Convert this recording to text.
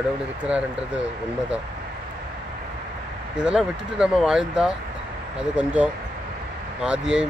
கடவுள் இருக்கிறாருன்றது உண்மைதான். இதெல்லாம் விட்டுட்டு நம்ம வாழ்ந்தால் அது கொஞ்சம் ஆதியையும்.